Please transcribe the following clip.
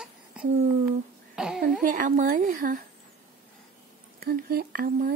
Ừ, con khoe áo mới rồi hả? Con khoe áo mới.